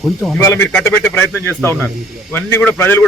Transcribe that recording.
ఇవాళ మీరు కట్టబెట్టే ప్రయత్నం చేస్తా ఉన్నారు. ఇవన్నీ కూడా ప్రజలు కూడా.